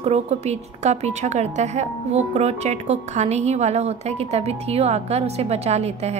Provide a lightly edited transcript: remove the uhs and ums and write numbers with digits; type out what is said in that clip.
Crow का पीछा करता है। वो क्रो चेट को खाने ही वाला होता है कि तभी थियो आकर उसे बचा लेता है।